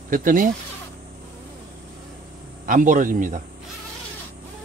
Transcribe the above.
그랬더니 안 벌어집니다.